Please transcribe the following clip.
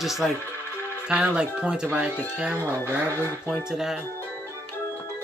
Just like, kind of like point it right at the camera or wherever you point it at.